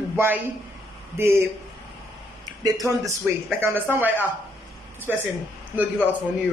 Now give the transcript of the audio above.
Why they turn this way. Like, I understand why this person no give out money.